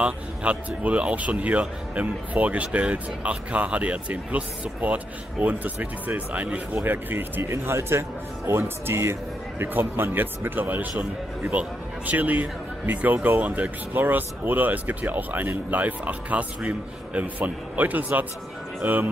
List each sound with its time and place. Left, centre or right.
0.0 s speech: right
6.8 s speech: right
7.4 s speech: right